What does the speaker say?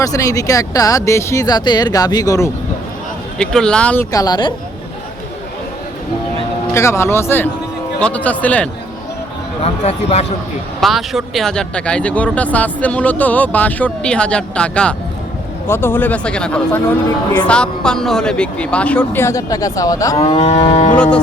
পারছেন এইদিকে একটা দেশি জাতের গাভী গরু, একটু লাল কালারের। কাকা ভালো আছেন? কত চাচ্ছিলেন? দাম চাচ্ছি 62। 62,000 টাকা। এই যে গরুটা চাচ্ছে মূলত 62,000 টাকা। কত হলে বেচা কেনা করা? 56 হলে বিক্রি। 62,000 টাকা চাওয়া দাম মূলত।